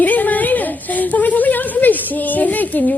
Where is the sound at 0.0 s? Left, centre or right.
Left.